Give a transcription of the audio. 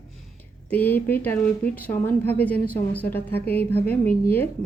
তো এই পিঠ আর ওই পিঠ সমানভাবে যেন সমোসাটা থাকে, এইভাবে মিলিয়ে।